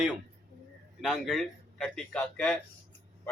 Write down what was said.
நாங்கள் கட்டி காக்க.